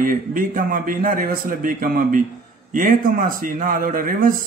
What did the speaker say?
A, B comma பின்னா ரிவர்ஸில் B comma B, A comma சின்னா அதோட ரிவர்ஸ்.